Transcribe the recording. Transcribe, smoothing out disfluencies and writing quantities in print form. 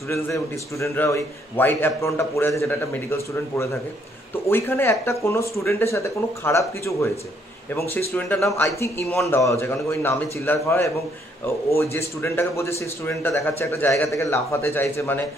স্টুডেন্টরা ওই হোয়াইট অ্যাপ্রনটা পরে আছে, যেটা একটা মেডিকেল স্টুডেন্ট পরে থাকে। তো ওইখানে একটা কোনো স্টুডেন্টের সাথে কোনো খারাপ কিছু হয়েছে এবং সেই স্টুডেন্টটার নাম I think ইমন দেওয়া হয়েছে, কারণ ওই নামে চিল্লার হয় এবং ও যে স্টুডেন্টটাকে বলছে সেই স্টুডেন্টটা দেখাচ্ছে একটা জায়গা থেকে লাফাতে চাইছে, মানে।